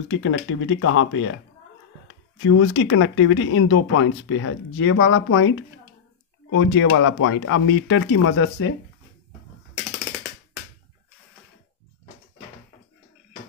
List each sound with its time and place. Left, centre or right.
0.1 s speech: left
2.3 s speech: left
6.5 s speech: left